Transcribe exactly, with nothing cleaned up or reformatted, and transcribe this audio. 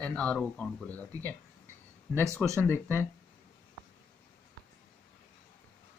N R O account खुलेगा, ठीक है। नेक्स्ट क्वेश्चन देखते हैं।